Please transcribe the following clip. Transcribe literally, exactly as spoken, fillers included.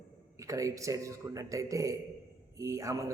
ఇక్కడ ఇటు సైడ్ చూసుకున్నట్టయితే ఈ ఆమంగ.